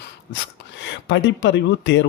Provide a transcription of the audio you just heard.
படிப்பறிவு தேர்வு.